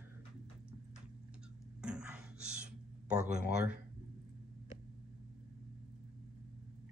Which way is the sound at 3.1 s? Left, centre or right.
Right.